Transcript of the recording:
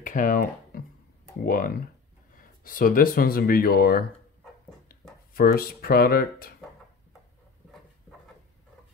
Account 1. So this one's gonna be your first product.